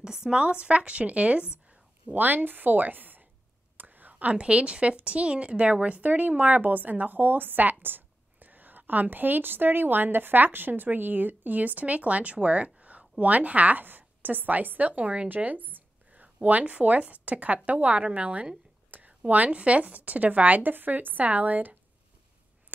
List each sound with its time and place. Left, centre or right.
0.0 s a sound: centre
0.4 s a woman's voice: right
2.1 s a woman's voice: right
3.7 s whispering: right
4.1 s a woman's voice: right